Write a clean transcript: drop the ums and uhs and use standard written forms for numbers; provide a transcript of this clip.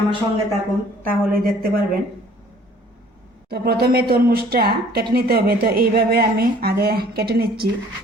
আমার সঙ্গে থাকুন, তাহলে দেখতে পারবেন। তো প্রথমে তরমুজটা কেটে নিতে হবে। তো এইভাবে আমি আগে কেটে নিচ্ছি।